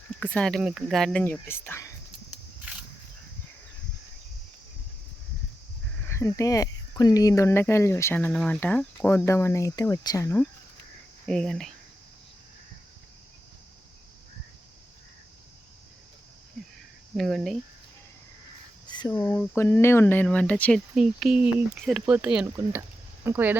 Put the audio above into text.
ఒకసారి మీకు గార్డెన్ చూపిస్తా. అంటే కొన్ని దొండకాయలు చూశాను అన్నమాట, కోద్దామని అయితే వచ్చాను. ఇదిగోండి, ఇదిగోండి. సో కొన్నే ఉన్నాయన్నమాట, చట్నీకి సరిపోతాయి అనుకుంటా. ఒకవేళ.